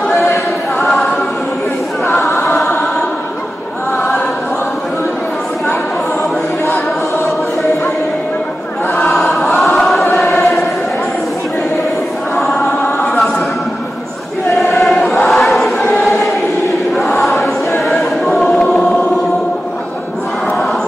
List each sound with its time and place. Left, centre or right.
0.7 s choir: centre
2.4 s choir: centre
9.0 s choir: centre
12.5 s chant: left
14.8 s choir: centre